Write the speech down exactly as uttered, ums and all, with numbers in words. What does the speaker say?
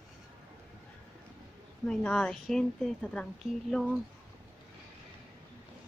No hay nada de gente, está tranquilo.